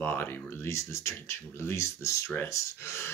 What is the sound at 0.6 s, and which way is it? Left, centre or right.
Speech, left.